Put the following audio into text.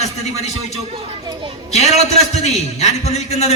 സ്ഥിതി പരിശോധിച്ചു നോക്കൂ. കേരളത്തിലെ സ്ഥിതി, ഞാനിപ്പോ നിൽക്കുന്നത്.